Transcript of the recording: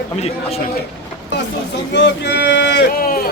স্বামীজি আসুন। সংঘকে।